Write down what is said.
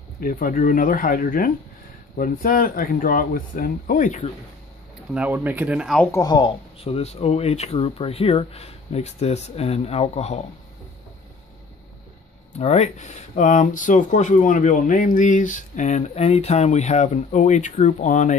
If I drew another hydrogen, but instead I can draw it with an OH group, and that would make it an alcohol. So this OH group right here makes this an alcohol. All right, so of course we want to be able to name these, and anytime we have an OH group on